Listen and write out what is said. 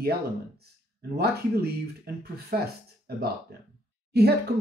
The elements and what he believed and professed about them. He had